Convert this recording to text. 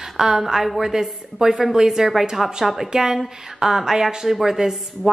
I wore this boyfriend blazer by Topshop again. I actually wore this